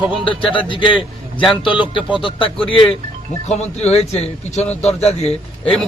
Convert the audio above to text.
শোভনদেব চ্যাটার্জিকে জ্যান্ত লোককে পদত্যাগ করিয়ে মুখ্যমন্ত্রী হয়েছে পিছনের দরজা দিয়ে। এই।